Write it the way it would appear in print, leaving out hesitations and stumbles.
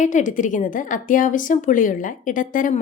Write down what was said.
എടുത്തിരിക്കുന്നത് അത്യാവശ്യം പുളിയുള്ള ഇടത്തരം.